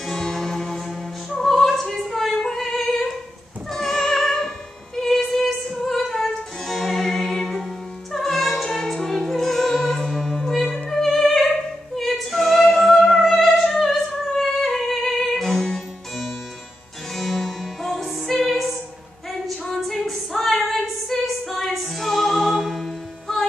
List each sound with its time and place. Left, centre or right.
0.0 s music: centre
1.4 s opera: centre
3.7 s music: centre
17.1 s music: centre
19.9 s female singing: centre